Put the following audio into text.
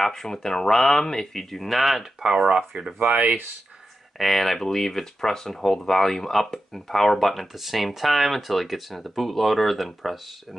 Option within a ROM. If you do not, power off your device. And I believe it's press and hold volume up and power button at the same time until it gets into the bootloader, then press and